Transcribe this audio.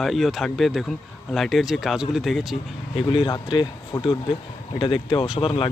ইয়ে থাকবে। দেখুন লাইটের যে কাজগুলি দেখেছি, এগুলি রাত্রে ফুটে উঠবে, এটা দেখতে অসাধারণ লাগবে।